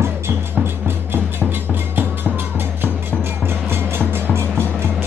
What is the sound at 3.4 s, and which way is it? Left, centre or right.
Music, right.